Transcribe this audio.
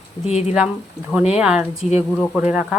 দিয়ে দিলাম ধনে আর জিরে গুঁড়ো করে রাখা।